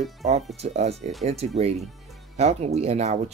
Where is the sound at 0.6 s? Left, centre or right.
Centre.